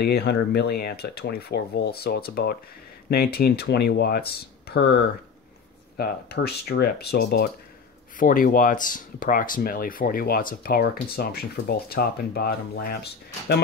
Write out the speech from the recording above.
800 milliamps at 24 volts, so it's about 19-20 watts per strip, so about 40 watts, approximately 40 watts of power consumption for both top and bottom lamps. That